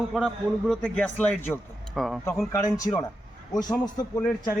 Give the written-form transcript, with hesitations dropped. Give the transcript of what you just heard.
করা পোলগুলোতে gas light জ্বলতো, তখন current ছিল না। ওই সমস্ত পোলের চারি।